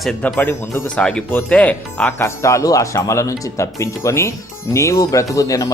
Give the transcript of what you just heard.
సిద్ధపడి ముందుకు సాగిపోతే ఆ కష్టాలు, ఆ శ్రమల నుంచి తప్పించుకొని నీవు బ్రతుకు దినము.